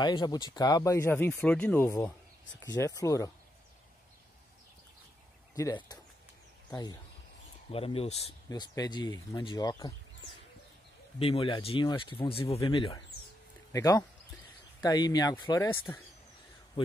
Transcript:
Aí jabuticaba e já vem flor de novo, ó. Isso aqui já é flor, ó. Direto. Tá aí, ó. Agora meus pés de mandioca bem molhadinho, acho que vão desenvolver melhor. Legal? Tá aí minha agrofloresta.